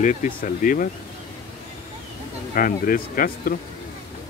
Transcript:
Leti Saldívar, Andrés Castro.